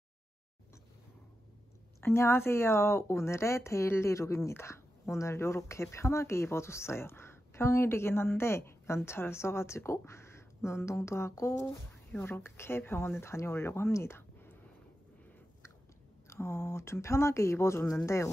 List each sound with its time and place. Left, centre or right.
2.0 s speech: centre
16.3 s speech: centre